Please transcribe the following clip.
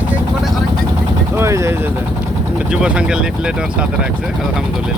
ওই যে যুব সংঘের লিফলেট ওর সাথে রাখছে, আলহামদুলিল্লাহ।